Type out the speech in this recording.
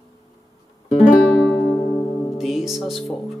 D sus 4.